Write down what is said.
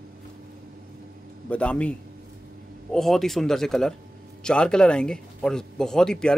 बादामी, बहुत ही सुंदर से कलर, 4 कलर आएंगे और बहुत ही प्यारे।